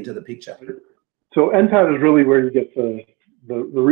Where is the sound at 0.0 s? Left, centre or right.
Centre.